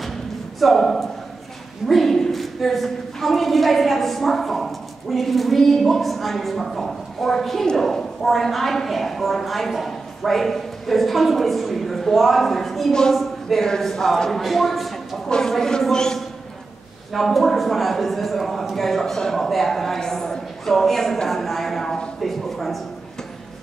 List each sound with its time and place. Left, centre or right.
0.6 s a woman's voice: centre
15.2 s a man's voice: centre
22.2 s a sound: centre